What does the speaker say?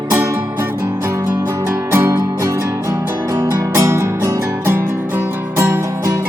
(no speech)